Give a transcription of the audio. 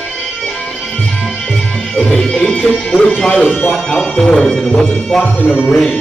Okay, ancient Muay Thai was fought outdoors and it wasn't fought in a ring.